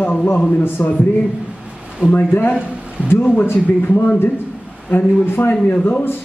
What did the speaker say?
Allah min as-sabirin. Oh my dad, do what you've been commanded, and you will find me of those.